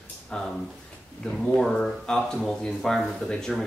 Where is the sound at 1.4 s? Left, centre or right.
Centre.